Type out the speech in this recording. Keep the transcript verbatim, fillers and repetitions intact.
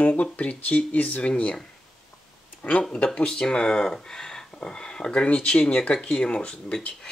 Могут прийти извне. Ну, допустим, ограничения какие может быть?